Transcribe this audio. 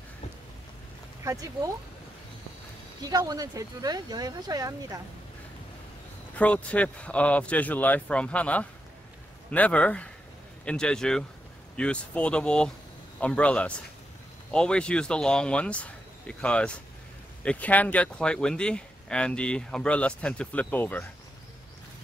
가지고 비가 오는 제주를 여행하셔야 합니다. Pro tip of Jeju life from Hana: never in Jeju use foldable umbrellas. Always use the long ones because it can get quite windy and the umbrellas tend to flip over.